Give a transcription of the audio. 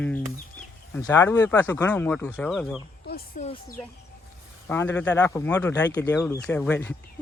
ઝાડવું એ પાછું ઘણું મોટું છે હો જો. ઉસું ઉસું જાય. પાંદડું તારે આખું મોટું ઢાંકી દેવડું છે ભાઈ.